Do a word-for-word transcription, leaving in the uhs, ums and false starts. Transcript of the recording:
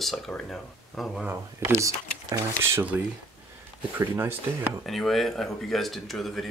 Cycle right now. Oh wow, it is actually a pretty nice day out. Anyway, I hope you guys did enjoy the video.